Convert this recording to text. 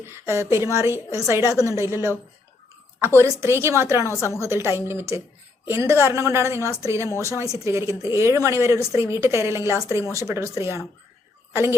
പെരുമാറി സൈഡാക്കുന്നുണ്ടോ? ഇല്ലല്ലോ. അപ്പോൾ ഒരു സ്ത്രീക്ക് മാത്രമാണോ സമൂഹത്തിൽ ടൈം ലിമിറ്റ്? എന്ത് കാരണം കൊണ്ടാണ് നിങ്ങൾ ആ സ്ത്രീനെ മോശമായി ചിത്രീകരിക്കുന്നത്? 7 മണി വരെ ഒരു സ്ത്രീ വീട്ടിൽ കയറിയില്ലെങ്കിൽ ആ സ്ത്രീ മോശപ്പെട്ട ഒരു സ്ത്രീയാണോ? അല്ലെങ്കിൽ